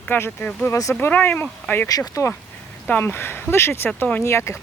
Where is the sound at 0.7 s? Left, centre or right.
Left.